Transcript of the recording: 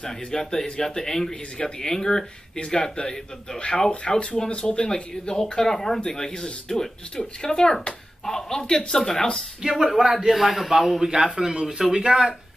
Now he's got the anger. He's got the anger. He's got the how to on this whole thing, like the whole cut off arm thing. Like he's just do it, just do it, just cut off the arm. I'll get something else. Yeah, what I did like about what we got from the movie. So we got.